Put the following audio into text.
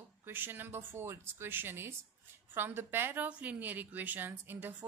Question number 4 question is, from the pair of linear equations in the